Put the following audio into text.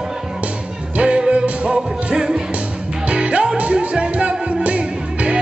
Play a little polka too. Don't you say nothing to me.